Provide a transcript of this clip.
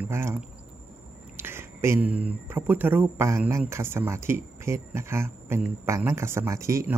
ว่า เป็นพระพุทธรูปปางนั่งขัดสมาธิเพชรนะคะ เป็นปางนั่งขัดสมาธิเนาะ